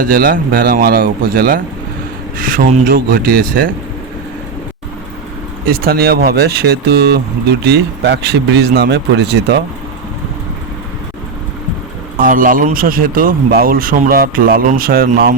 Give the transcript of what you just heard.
জেলা ভেড়ামারা উপজেলা সংযোগ ঘটিয়েছে। স্থানীয়ভাবে সেতু দুটি পাকশী ব্রিজ নামে পরিচিত। আর লালন শাহ সেতু বাউল সম্রাট লালন শাহের নাম।